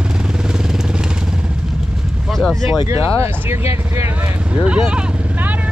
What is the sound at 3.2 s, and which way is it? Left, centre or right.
Speech, right.